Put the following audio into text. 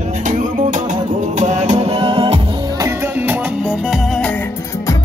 Tu remontes dans la Gova, et donne-moi maman.